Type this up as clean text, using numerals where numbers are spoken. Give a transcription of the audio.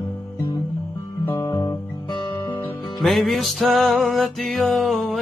Maybe it's time that the old.